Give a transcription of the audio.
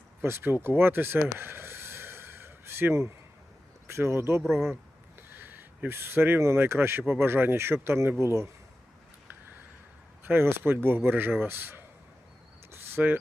Поспілкуватися. Всім всього доброго. І все рівно найкраще побажання, щоб там не було. Хай Господь Бог береже вас. Все.